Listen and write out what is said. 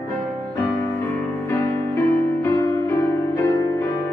(no speech)